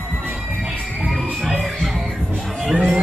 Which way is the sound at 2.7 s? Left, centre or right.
Right.